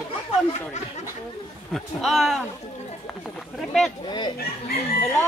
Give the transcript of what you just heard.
Repeat. Hello.